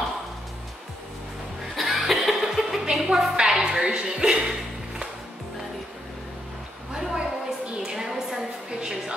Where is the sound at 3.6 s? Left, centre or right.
Centre.